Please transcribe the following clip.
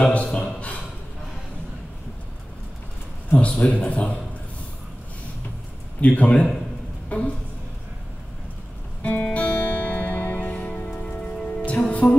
That was fun. That was later than I thought. You coming in? Mm-hmm. Telephone.